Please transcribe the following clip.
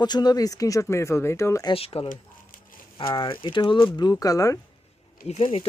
পছন্দ হবে স্ক্রিনশট মেরে ফেলবে। এটা হলো অ্যাশ কালার, আর এটা হলো blue colour, even এটা।